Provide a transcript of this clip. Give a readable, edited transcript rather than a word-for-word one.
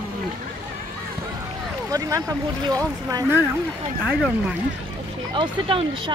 What do you mind if I'm holding your arms? No, I don't mind. Okay, I'll sit down in the shadow.